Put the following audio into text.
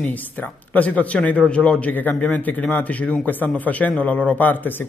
Sinistra. La situazione idrogeologica e i cambiamenti climatici dunque stanno facendo la loro parte.